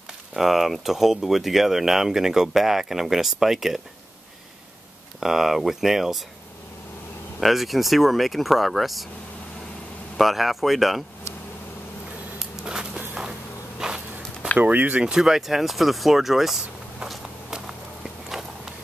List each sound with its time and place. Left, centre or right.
0.3 s speech: centre
5.2 s speech: centre
7.3 s speech: centre
10.1 s speech: centre
12.6 s a sound: centre
13.7 s insect: centre
14.6 s speech: right
15.0 s speech: centre